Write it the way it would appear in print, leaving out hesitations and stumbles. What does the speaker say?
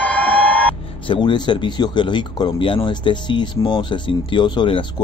Según el Servicio Geológico Colombiano, este sismo se sintió sobre las